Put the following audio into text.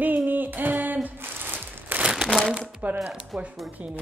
And mine's butternut squash rotini.